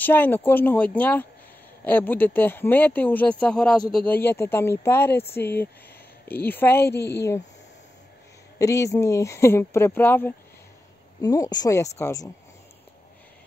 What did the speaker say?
Звичайно, кожного дня будете мити, вже з цього разу додаєте там і перець, і фейрі, і різні приправи. Ну, що я скажу?